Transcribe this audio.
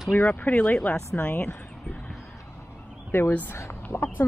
We were up pretty late last night. There was lots and